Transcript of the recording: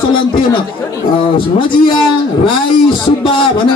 चलन थिएन। मजिया, राई, सुब्बा भनेर।